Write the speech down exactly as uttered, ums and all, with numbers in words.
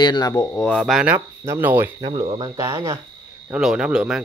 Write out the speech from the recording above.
Tiên là bộ ba nắp, nắp nồi, nắp lửa mang cá nha. Nắp nồi, nắp lửa mang.